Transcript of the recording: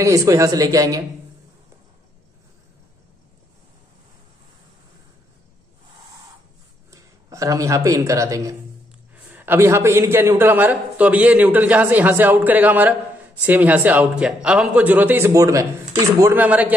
इसको यहाँ से लेके आएंगे। और हम यहाँ पे इन करा देंगे। अब यहाँ पे इन किया न्यूट्रल हमारा, तो अब ये न्यूट्रल जहां से यहाँ से आउट करेगा हमारा, सेम यहाँ से आउट किया। अब हमको जरूरत है इस बोर्ड में, तो इस बोर्ड में हमारा क्या।